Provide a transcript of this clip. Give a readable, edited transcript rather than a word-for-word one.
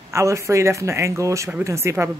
I was afraid that from the angle, she probably couldn't see it probably.